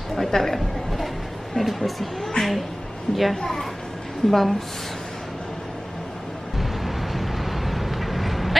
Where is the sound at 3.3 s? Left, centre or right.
Centre.